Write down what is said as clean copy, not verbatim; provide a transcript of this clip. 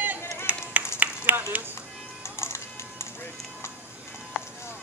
You got this.